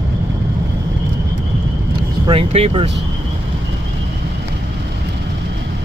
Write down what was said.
Spring peepers.